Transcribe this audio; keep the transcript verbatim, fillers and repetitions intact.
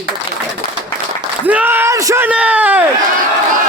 জিয়ার সৈনিক।